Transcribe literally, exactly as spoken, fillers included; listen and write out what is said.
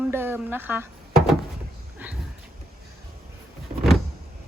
เดิมๆนะคะ